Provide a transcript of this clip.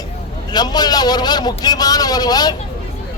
நம்மள ஒருவர், முக்கியமான ஒருவர்.